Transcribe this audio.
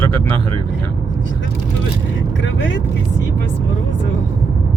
41 гривня. Там купили креветки, сібас, морозиво.